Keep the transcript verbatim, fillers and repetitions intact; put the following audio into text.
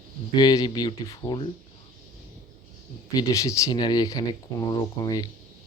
Very beautiful. বিদেশি scenery এখানে কোনো রকমের।